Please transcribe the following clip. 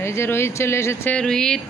এই যে রোহিত চলে এসেছে। রোহিত।